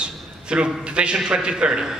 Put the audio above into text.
through Vision 2030.